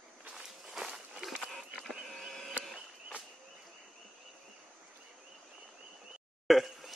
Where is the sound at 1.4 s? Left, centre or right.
Centre.